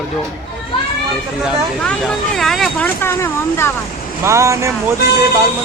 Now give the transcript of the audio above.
કરજો. જય શ્રી રામ, જય શ્રી રામ. મંદિર હારે ભણતા અમે અમદાવાદ. માં અને મોદી બે બાલ.